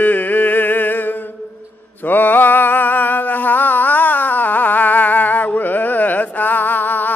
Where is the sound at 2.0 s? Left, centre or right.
Left.